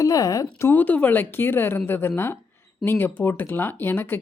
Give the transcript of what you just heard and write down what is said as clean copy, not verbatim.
இதில் தூதுவளை கீரை இருந்ததுன்னா நீங்கள் போட்டுக்கலாம். எனக்கு.